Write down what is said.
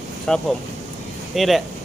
ครับผม นี่แหละ